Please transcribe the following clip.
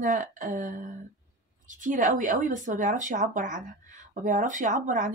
كتيرة قوي قوي، بس ما بيعرفش يعبر عنها، ما بيعرفش يعبر عن.